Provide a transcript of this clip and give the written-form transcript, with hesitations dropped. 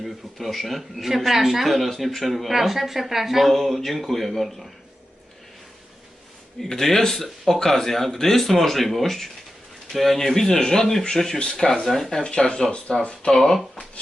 Poproszę, żebyś mi Przepraszam. teraz nie przerwała. Proszę, przepraszam. Bo dziękuję bardzo. Gdy jest okazja, gdy jest możliwość, to ja nie widzę żadnych przeciwwskazań. Ewcia, zostaw to.